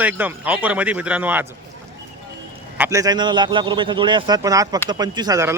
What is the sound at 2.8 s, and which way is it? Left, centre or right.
A man's voice, centre.